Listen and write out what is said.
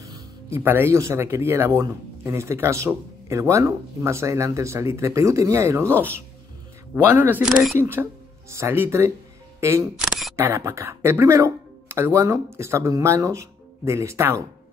Y para ello se requería el abono, en este caso el guano y más adelante el salitre. Perú tenía de los dos, guano en la isla de Chincha, salitre en Tarapacá. El primero, el guano, estaba en manos del Estado.